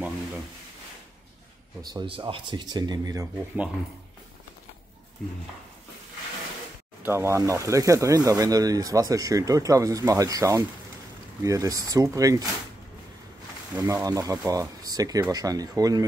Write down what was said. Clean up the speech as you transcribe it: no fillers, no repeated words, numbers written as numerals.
Machen. Da soll es 80 cm hoch machen. Da waren noch Löcher drin, da wenn natürlich das Wasser schön durchlaufen, müssen wir halt schauen, wie er das zubringt. Wenn wir auch noch ein paar Säcke wahrscheinlich holen müssen.